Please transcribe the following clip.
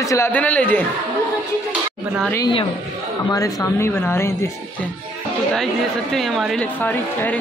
चला देना ले जाए। बना रहे हैं हम, हमारे सामने ही बना रहे हैं, देख सकते हैं। तो गाइस देख सकते हैं हमारे लिए सारी चेहरे।